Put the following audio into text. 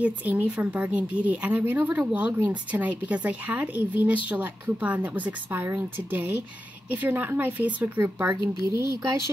It's Amy from Bargain Beauty, and I ran over to Walgreens tonight because I had a Venus Gillette coupon that was expiring today. If you're not in my Facebook group, Bargain Beauty, you guys should